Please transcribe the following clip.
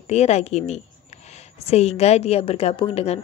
Ragini, sehingga dia bergabung dengan